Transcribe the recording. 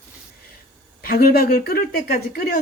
바글바글 끓을 때까지 끓여.